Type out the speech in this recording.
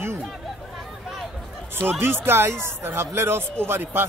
You. So these guys that have led us over the past